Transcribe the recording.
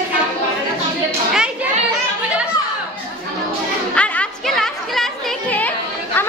এই যে, আর আজকে লাস্ট ক্লাস দেখে।